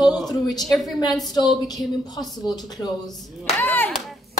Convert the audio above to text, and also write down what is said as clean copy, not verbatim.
Hole through which every man stole became impossible to close.